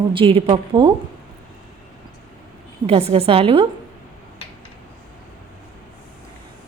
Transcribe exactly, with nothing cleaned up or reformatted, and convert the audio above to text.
జీడిపప్పు, గసగసాలు.